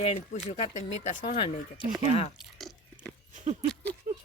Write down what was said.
એને પૂછ્યું કાતે મિતા સોહાણ નહીં કે હા.